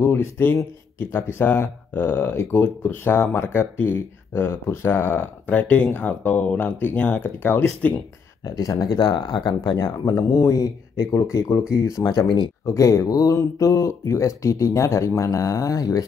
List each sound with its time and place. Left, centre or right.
0.0 s speech: left
8.5 s speech: left
9.7 s speech: left
12.1 s speech: left
12.6 s speech: left